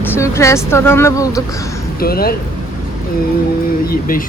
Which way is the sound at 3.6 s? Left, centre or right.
Left.